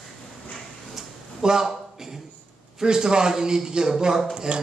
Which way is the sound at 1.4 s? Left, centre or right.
Centre.